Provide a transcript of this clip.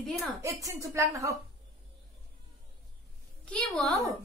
दिएन। एकछिन चुप लाग्न हौ। के भयो हौ?